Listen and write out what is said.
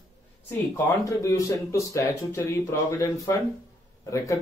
See, contribution to statutory provident fund.